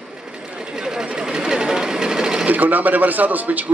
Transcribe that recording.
Teď dáme 98.